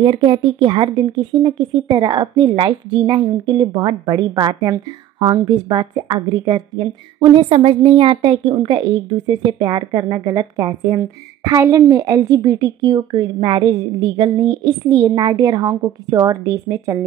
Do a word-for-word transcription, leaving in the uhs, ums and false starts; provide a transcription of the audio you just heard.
Dear कहती कि हर दिन किसी न किसी तरह अपनी लाइफ जीना ही उनके लिए बहुत बड़ी बात है। होंग भी इस बात से अग्री करती है। उन्हें समझ नहीं आता है कि उनका एक दूसरे से प्यार करना गलत कैसे है। थाईलैंड में L G B T Q की मैरिज लीगल नहीं, इसलिए नाडियर होंग को किसी और देश में चलने।